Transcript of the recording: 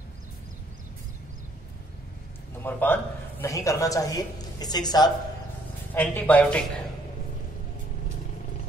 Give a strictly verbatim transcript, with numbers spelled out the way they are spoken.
धूम्रपान नहीं करना चाहिए। इसी के साथ एंटीबायोटिक।